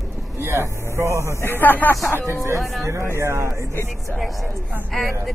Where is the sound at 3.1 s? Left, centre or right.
Right.